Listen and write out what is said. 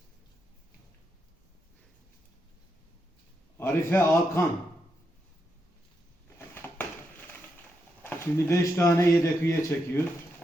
Arife Alkan. Şimdi 5 tane yedek üye çekiyoruz.